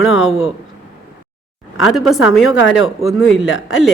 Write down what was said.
ആവോ? അതിപ്പോൾ സമയമോ കാലോ ഒന്നുമില്ല അല്ലേ?